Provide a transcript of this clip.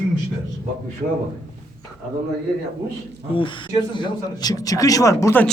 İnmişler. Bak bir şuna bak. Adamlar yer yapmış. Uf. İçersin canım sen. Çıkış var. Buradan.